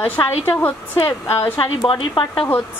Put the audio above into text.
শাড়িটা হচ্ছে, শাড়ি বডির পার্টটা হচ্ছে।